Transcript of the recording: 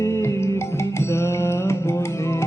বৃন্দাবনে।